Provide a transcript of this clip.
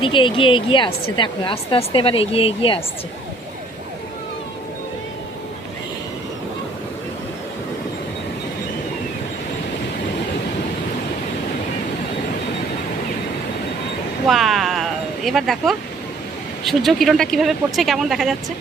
দিকে এগিয়ে এগিয়ে আসছে, দেখো আস্তে আস্তে এবার এগিয়ে এগিয়ে আসছে। ওয়াও, এবার দেখো সূর্য কিরণটা কিভাবে পড়ছে, কেমন দেখা যাচ্ছে।